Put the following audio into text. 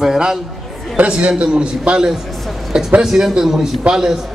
Federal, presidentes municipales, expresidentes municipales.